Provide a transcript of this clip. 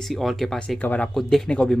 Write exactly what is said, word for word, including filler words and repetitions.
किसी और के पास ये कवर आपको देखने को भी।